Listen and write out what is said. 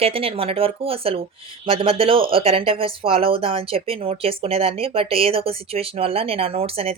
అయితే నేను మొన్నటి వరకు అసలు మధ్య మధ్యలో current affairs follow అవుదాం అని చెప్పి నోట్ చేసుకునేదాన్ని. బట్ ఏదో ఒక సిచ్యువేషన్ వల్ల నేను ఆ నోట్స్ అనేది